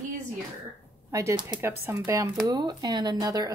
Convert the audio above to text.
Easier. I did pick up some bamboo and another